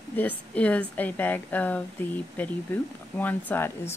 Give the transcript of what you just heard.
This is a bag of the Betty Boop. One side is